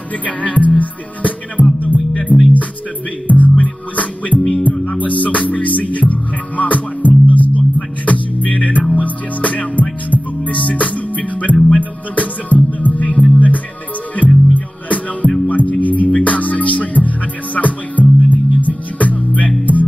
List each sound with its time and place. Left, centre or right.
0.2 s music: left
3.3 s music: left